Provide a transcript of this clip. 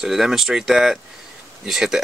So to demonstrate that, you just hit the